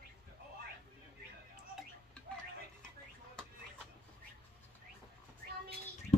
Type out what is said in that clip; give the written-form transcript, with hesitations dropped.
Mommy.